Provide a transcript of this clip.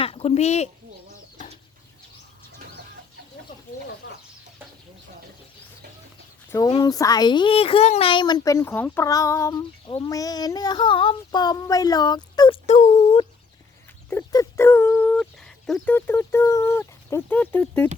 คุณพี่ สงสัยเครื่องในมันเป็นของปลอม โอแม่เนื้อหอมปลอมไว้หลอก ตุ๊ดตุ๊ด ตุ๊ดตุ๊ดตุ๊ดตุ๊ดตุ๊ดตุ๊ดตุ๊ดตุ๊ดตุ๊ดตุ๊ด